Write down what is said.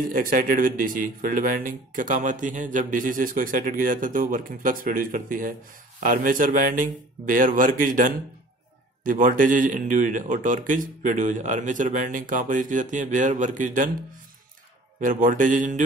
Excited with DC. Field winding क्या काम आती है? जब डीसी से इसको एक्साइटेड किया जाता है तो working flux produce करती है। Armature winding, where work is done the voltage is induced और torque is produce. Armature winding कहाँ पर यूज की जाती है? Where work is done, where voltage is induced.